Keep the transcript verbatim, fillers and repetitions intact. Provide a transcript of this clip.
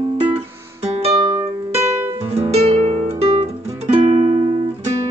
(no speech)